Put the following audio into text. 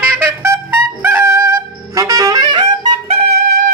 (no speech)